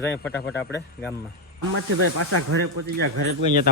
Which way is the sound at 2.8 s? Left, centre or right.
Right.